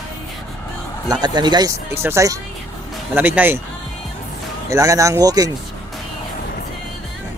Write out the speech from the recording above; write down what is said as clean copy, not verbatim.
Lakad kami guys, exercise. Malamig na eh. Kailangan ng walking.